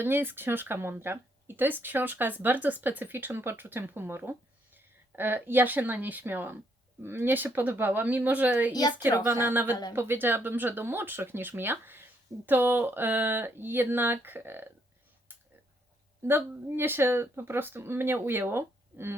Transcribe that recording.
To nie jest książka mądra i to jest książka z bardzo specyficznym poczuciem humoru. Ja się na niej śmiałam. Mnie się podobała, mimo że jest skierowana nawet, powiedziałabym, że do młodszych niż Mija, to jednak no, mnie się po prostu, mnie ujęło.